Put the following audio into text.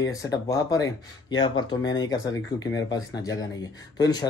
Setup वहाँ पर है, यहाँ पर तो मैं नहीं कर सकता क्योंकि मेरे पास इतना जगह नहीं है। तो इंशाअल्लाह।